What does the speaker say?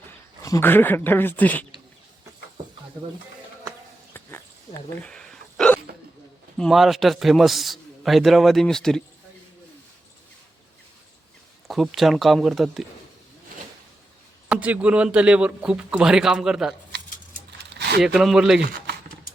गरगंटा मिस्त्री. महाराष्ट्रात फेमस हैदराबादी मिस्त्री, खूप छान काम करतात ते. आमचे गुणवंत लेबर खूप भारी काम करतात, एक नंबर लगे.